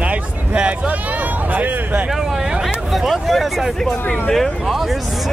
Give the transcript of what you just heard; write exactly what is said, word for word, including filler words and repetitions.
Nice pecs. Nice pecs. You know who I am? Fuck yes, I fucking do. You're